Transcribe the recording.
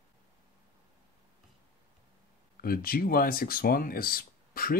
The GY61 is pretty